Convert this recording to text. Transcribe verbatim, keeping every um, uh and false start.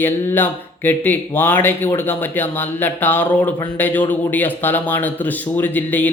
എല്ലാം കെട്ടി വാടകയ്ക്ക് കൊടുക്കാൻ പറ്റിയ നല്ല ടാർ റോഡ് ഫ്രണ്ടേജോട് കൂടിയ സ്ഥലമാണ് തൃശ്ശൂർ ജില്ലയിൽ.